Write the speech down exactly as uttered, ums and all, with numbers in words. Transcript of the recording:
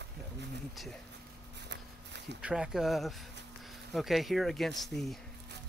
That we need to keep track of. Okay, here against the